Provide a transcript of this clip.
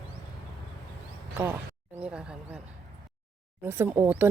ก็ตรงนี้ก่อนค่ะเพื่อน น้องส้มโอต้น